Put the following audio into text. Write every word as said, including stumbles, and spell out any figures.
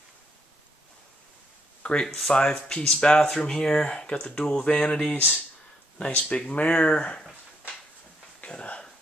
Great five-piece bathroom here. Got the dual vanities, nice big mirror. Got a